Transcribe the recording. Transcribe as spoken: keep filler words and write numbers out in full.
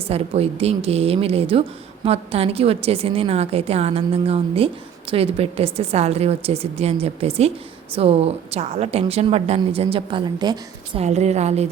సరిపోయిద్ది, ఇంకేమీ లేదు. మొత్తానికి వచ్చేసింది. నాకైతే ఆనందంగా ఉంది. సో ఇది పెట్టేస్తే శాలరీ వచ్చేసిద్ది అని చెప్పేసి. సో చాలా టెన్షన్ పడ్డాను నిజం చెప్పాలంటే, శాలరీ రాలేదు.